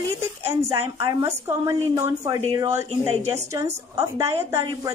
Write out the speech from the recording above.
Proteolytic enzymes are most commonly known for their role in digestion of dietary